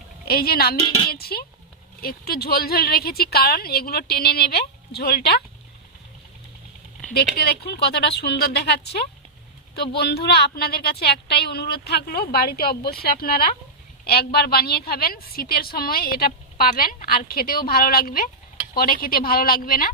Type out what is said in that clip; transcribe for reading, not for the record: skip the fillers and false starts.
এই যে নামিয়ে নিয়েছি, একটু ঝোল ঝোল রেখেছি কারণ এগুলো টেনে নেবে ঝোলটা। দেখতে দেখুন কতটা সুন্দর দেখাচ্ছে। তো বন্ধুরা, আপনাদের কাছে একটাই অনুরোধ থাকলো, বাড়িতে অবশ্যই আপনারা একবার বানিয়ে খাবেন। শীতের সময় এটা পাবেন আর খেতেও ভালো লাগবে, পরে খেতে ভালো লাগবে না।